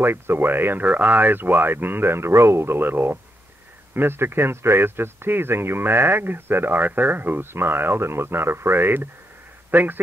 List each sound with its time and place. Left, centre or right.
0.0 s a man's voice: right